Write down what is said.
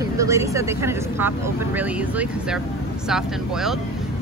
The lady said they kind of just pop open really easily because they're soft and boiled.